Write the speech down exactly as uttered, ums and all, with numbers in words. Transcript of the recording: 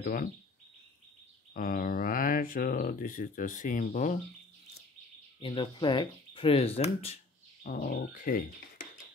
One. All right, so this is the symbol in the flag present. Okay.